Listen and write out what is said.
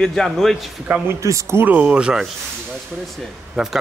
De à noite ficar muito escuro, ô Jorge. Ele vai escurecer. Vai ficar